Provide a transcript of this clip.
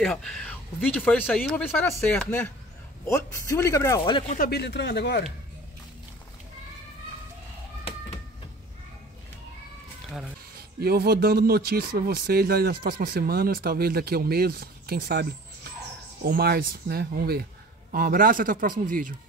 O vídeo foi isso aí, vamos ver se vai dar certo, né? Filma ali, Gabriel. Olha quanta abelha entrando agora. Caralho. E eu vou dando notícias pra vocês aí nas próximas semanas, talvez daqui a um mês, quem sabe, ou mais, né? Vamos ver. Um abraço e até o próximo vídeo.